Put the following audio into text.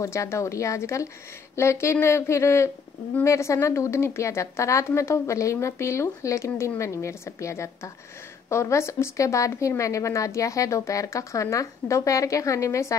बहुत ज़्यादा हो रही है आजकल, लेकिन फिर मेरे से ना दूध नहीं पिया जाता। रात में तो भले ही मैं पी लूँ, लेकिन दिन में नहीं मेरे से पिया जाता। और बस उसके बाद फिर मैंने बना दिया है दोपहर का खाना। दोपहर के खाने में।